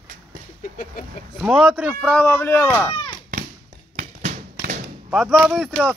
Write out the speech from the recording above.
Смотрим вправо-влево. По два выстрела.